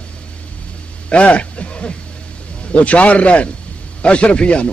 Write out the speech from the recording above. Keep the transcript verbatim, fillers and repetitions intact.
اے اچار رہے اشرفیاں۔